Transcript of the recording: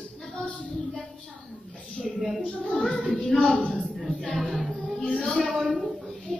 Να πάω στους Ολυμπιακούς Αγώνες. Στους Ολυμπιακούς Αγώνες που γινόντουσαν στην αρχαία Ελλάδα. Εσύ, αγόρι μου;